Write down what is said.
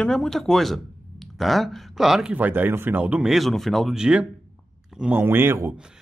Não é muita coisa, tá? Claro que vai dar aí no final do mês ou no final do dia um erro.